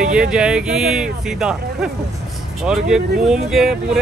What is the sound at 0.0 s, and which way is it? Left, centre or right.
Speech, centre.